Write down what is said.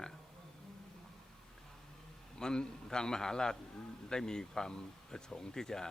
มันทางมหาราชได้มีความประสงค์ที่จะ